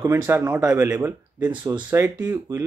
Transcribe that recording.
Documents are not available, then society will.